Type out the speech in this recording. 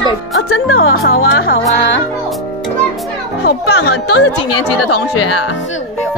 哦，真的哦，好啊，好啊，好棒哦！都是几年级的同学啊？ 4、5、6。